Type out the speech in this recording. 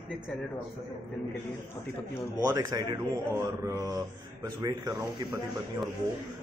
Excited हो आप film के लिए पति पत्नी और? बहुत एक्साइटेड हूँ और बस वेट कर रहा हूँ कि पति पत्नी और वो।